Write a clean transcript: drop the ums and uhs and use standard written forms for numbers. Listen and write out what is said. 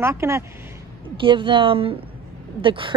Not gonna give them the